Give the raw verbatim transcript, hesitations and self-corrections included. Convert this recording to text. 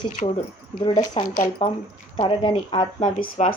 చూడు. దృఢ సంకల్పం, తరగని ఆత్మవిశ్వాసం.